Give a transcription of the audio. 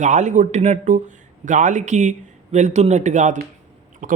గాలి కొట్టినట్టు, గాలికి వెళ్తున్నట్టు కాదు. ఒక.